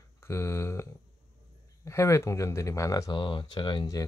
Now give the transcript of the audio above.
그 해외 동전들이 많아서 제가 이제